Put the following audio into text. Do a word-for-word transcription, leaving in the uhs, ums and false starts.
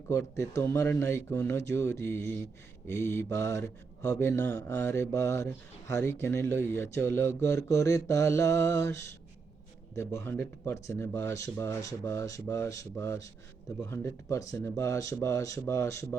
করতে তোমার নাই কোনো জুড়ি। এইবার হবে না আর বার, হারিকেন লইয়া চলো গর করে তালাশ। দেব হান্ড্রেড পার্সেন্ট বাস বাস বাস বাস বাস, দেব হান্ড্রেড পার্সেন্ট বাস বাস বাস।